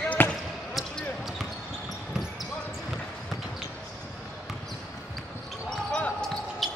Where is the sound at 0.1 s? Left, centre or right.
Centre.